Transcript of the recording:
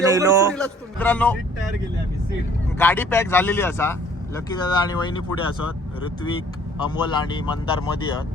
मित्रांनो, गाडी पॅक झालेली असा. लकी दादा आणि वहिनी पुढे असत, ऋत्विक, अमोल आणि मंदार मध्ये आहेत.